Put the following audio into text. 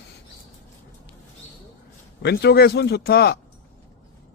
왼쪽에 손 좋다.